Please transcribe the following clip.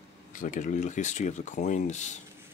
It's like a little history of the coins.